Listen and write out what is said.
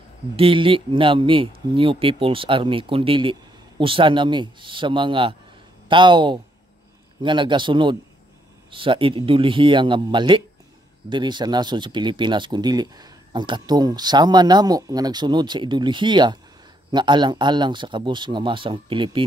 Dili nami New People's Army, kundili usa nami sa mga tao nga nagasunod sa ideolohiya nga mali diri sa nasod sa Pilipinas, kundili ang katong sama namo nga nagsunod sa ideolohiya nga alang-alang sa kabus nga masang Pilipino.